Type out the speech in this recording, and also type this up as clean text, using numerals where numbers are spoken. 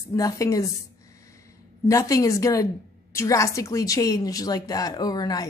Nothing is gonna drastically change like that overnight.